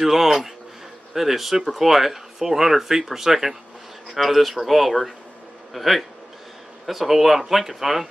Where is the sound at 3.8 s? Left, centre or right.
Centre.